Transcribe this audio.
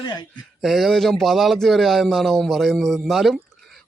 ഏകദേശം പാതാളത്തിൽ വരെ ആയെന്നാണ് അവൻ പറയുന്നത്. എന്നാലും